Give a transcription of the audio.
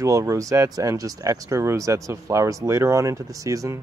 Rosettes and just extra rosettes of flowers later on into the season.